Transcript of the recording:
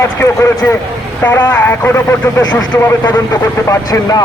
আজকেও করেছে, তারা এখনো পর্যন্ত সুষ্ঠুভাবে তদন্ত করতে পারছেন না।